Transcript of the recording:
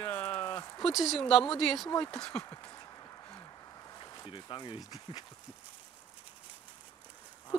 보치 지금 나무 뒤에 숨어있다. 이래 땅에 있는 거.